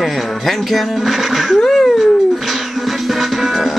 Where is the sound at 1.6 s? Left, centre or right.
Centre.